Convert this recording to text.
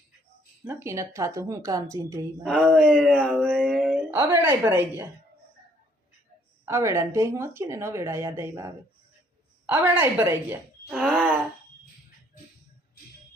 નક્કી નથી થતું હું કામ ચીંધે ઈ. હવે હવે. અવેડાય ભરાઈ ગયા. અવેડા ને ભેહું હતી ને, અવેડા યાદ આવ્યા. આવે અવેડાય ભરાઈ ગયા. હા.